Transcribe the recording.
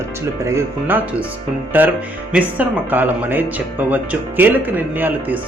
ఖర్చులు పెరగకుండా చూసుకుంటారు. మిశ్రమ కాలం అనే చెప్పవచ్చు. కీలక నిర్ణయాలు.